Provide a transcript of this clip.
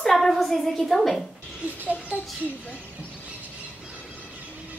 Mostrar pra vocês aqui também. Expectativa.